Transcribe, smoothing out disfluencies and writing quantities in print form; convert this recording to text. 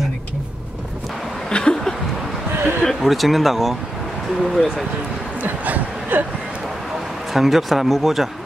느낌. 우리 찍는다고. 부부의 사진. 삼겹살 한번 보자.